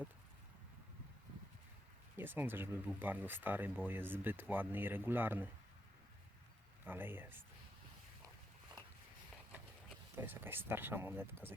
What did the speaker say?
Nie sądzę, żeby był bardzo stary, bo jest zbyt ładny i regularny. Ale jest. To jest jakaś starsza monetka z